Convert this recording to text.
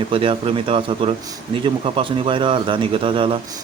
पदे आक्रमिता सत्वर निज मुखापासून बाहेर अर्धा निघता झाला.